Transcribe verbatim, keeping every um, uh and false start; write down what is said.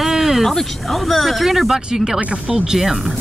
All the, all the. For three hundred bucks, you can get like a full gym.